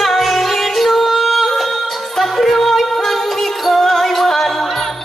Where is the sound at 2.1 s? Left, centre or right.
Centre.